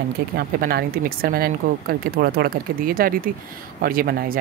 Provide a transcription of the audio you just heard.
Pancake यहाँ पे बना रही थी, मिक्सर मैंने इनको करके थोड़ा थोड़ा करके दिए जा रही थी और ये बनाई जा।